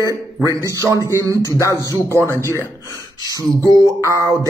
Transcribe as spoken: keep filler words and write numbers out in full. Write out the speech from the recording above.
Renditioned him to that zoo called Nigeria should go out.